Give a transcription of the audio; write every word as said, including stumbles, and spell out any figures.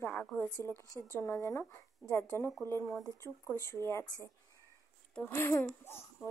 রাগ হয়েছিল কিসের জন্য যেন, যার জন্য কোলের মধ্যে চুপ করে শুয়ে আছে। তো।